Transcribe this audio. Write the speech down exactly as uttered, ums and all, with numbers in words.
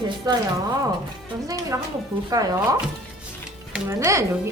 됐어요. 그럼 선생님이랑 한번 볼까요? 보면은 여기.